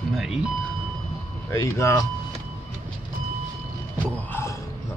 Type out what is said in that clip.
Me either. Oh,